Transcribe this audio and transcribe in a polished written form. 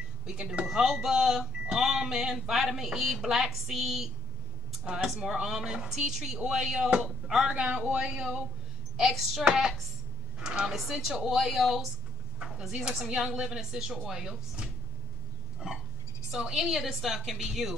We can do jojoba, almond, vitamin E, black seed. That's more almond, tea tree oil, argan oil, extracts, essential oils, because these are some Young Living essential oils. So any of this stuff can be used.